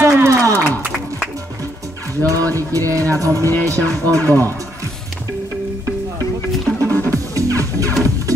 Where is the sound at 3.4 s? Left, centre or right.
Left.